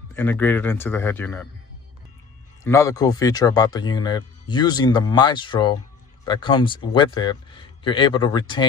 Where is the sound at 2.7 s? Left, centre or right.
Centre.